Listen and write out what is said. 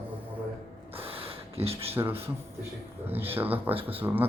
Oraya. Geçmişler olsun. Teşekkürler. İnşallah başka sorunlar.